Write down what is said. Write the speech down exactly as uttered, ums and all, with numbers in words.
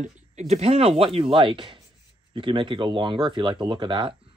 Depending on what you like, you can make it go longer if you like the look of that.